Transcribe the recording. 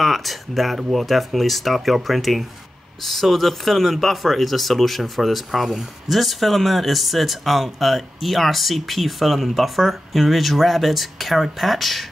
Not that will definitely stop your printing. So the filament buffer is a solution for this problem. This filament is set on a ERCP filament buffer in Ridge Rabbit carrot patch.